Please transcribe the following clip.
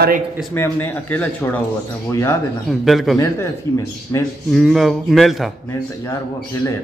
एक इसमें हमने अकेला छोड़ा हुआ था, वो याद है ना? बिल्कुल। मेल था या फीमेल? मेल। मेल था। मेल था यार, वो अकेले है।